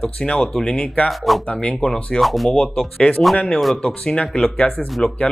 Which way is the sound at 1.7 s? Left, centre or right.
Left.